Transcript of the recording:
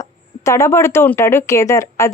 తడబడుతూ ఉంటాడు కేదార్. అది.